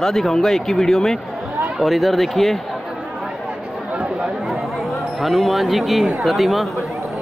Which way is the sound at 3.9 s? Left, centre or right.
Right.